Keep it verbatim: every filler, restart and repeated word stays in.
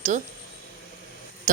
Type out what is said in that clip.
তো।